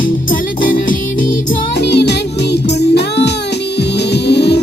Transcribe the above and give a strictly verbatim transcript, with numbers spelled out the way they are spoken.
కలతలు లేని జాలీ లైఫ్ మీకుండాలి.